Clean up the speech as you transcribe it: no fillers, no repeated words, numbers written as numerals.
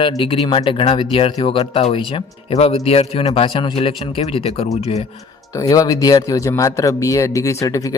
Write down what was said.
Degree માટે ઘણા વિદ્યાર્થીઓ કરતા હોય છે. એવા વિદ્યાર્થીઓને ભાષાનું સિલેક્શન કેવી રીતે કરવું જોઈએ? તો એવા વિદ્યાર્થીઓ જે માત્ર BA degree certificate.